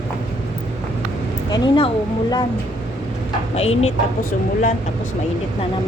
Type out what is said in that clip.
Kanina umulan. Mainit, tapos umulan, tapos mainit na naman.